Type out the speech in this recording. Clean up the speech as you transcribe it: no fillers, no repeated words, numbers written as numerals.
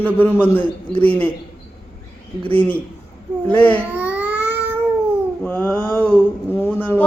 ഒപ്പരം വന്ന് ഗ്രീനെ ഗ്രീനി അല്ലേ? വാവ്, മൂന്നാൾ.